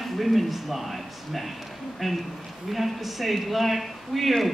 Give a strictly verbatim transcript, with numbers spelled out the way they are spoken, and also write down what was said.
Women's lives matter. And we have to say black queer.